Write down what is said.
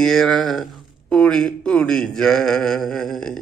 उड़ी उड़ी जाए।